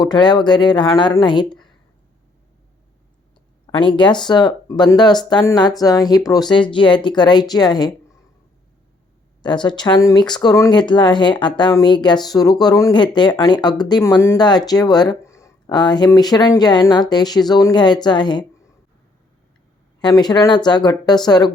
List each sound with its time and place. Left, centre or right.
0.0 s speech: centre
3.7 s speech: left
9.4 s speech: centre
20.0 s speech: centre